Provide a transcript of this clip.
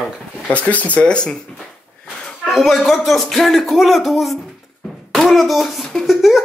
Was gibt's denn zu essen? Oh mein Gott, du hast kleine Cola-Dosen. Cola-Dosen.